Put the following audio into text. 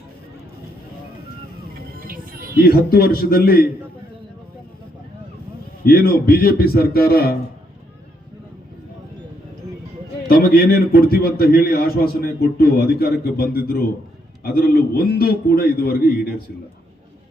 ಈ 10 ವರ್ಷದಲ್ಲಿ ಏನು ಬಿಜೆಪಿ ಸರ್ಕಾರ ತಮಗೇನೇನು ಕೊಡ್ತೀವಂತ ಹೇಳಿ ಆಶ್ವಾಸನೆ ಕೊಟ್ಟು ಅಧಿಕಾರಕ್ಕೆ ಬಂದಿದ್ರು, ಅದರಲ್ಲೂ ಒಂದು ಕೂಡ ಇದುವರೆಗೆ ಈಡೇರಿಸಿಲ್ಲ.